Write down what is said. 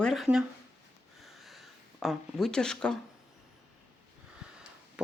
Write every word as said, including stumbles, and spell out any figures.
Верхня, а витяжка.